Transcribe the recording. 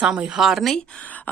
Самий гарний.